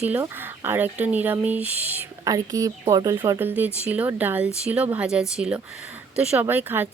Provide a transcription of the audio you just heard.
ছিল, আর একটা নিরামিষ আর কি পটল ফটল দিয়ে ছিল, ডাল ছিল, ভাজা ছিল। তো সবাই।